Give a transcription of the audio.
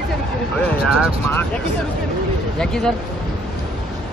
अरे यार माँ। Jackie sir.